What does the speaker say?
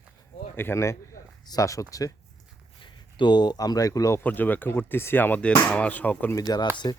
এখানে চাষ হচ্ছে। তো আমরা এগুলো পর্যবেক্ষণ করতেছি, আমার সহকর্মী যারা আছে।